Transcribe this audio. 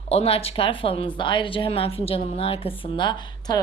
Onlar çıkar falınızda. Ayrıca hemen fincanımın arkasında tarot.